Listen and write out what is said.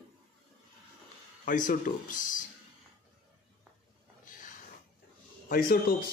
Isotopes. Isotopes.